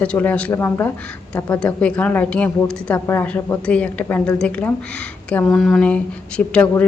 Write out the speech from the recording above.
চলে আসলাম আমরা। তারপর দেখো এখানে লাইটিংয়ে ভর্তি। তারপর আসার পথে এই একটা প্যান্ডেল দেখলাম, কেমন মানে শিব ঠাকুরের।